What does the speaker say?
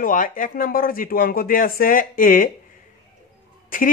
লোৱা 1 নম্বৰৰ যিটো অংক দিয়া আছে, এ 3।